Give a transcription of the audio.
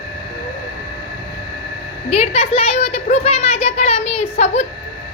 1.5 तास लाईव्ह होते, प्रूफ आहे माझ्याकडं, मी सबूत.